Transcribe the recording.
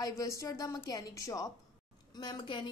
I visited the mechanic shop. میں mechanic.